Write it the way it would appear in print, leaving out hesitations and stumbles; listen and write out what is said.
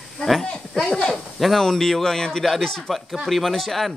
Eh? Jangan undi orang yang tidak ada sifat keperimanusiaan.